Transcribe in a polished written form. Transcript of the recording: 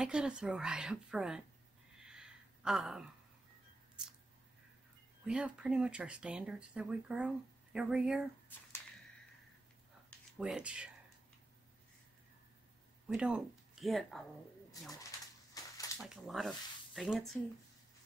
I gotta throw right up front. We have pretty much our standards that we grow every year, which we don't get, like a lot of fancy.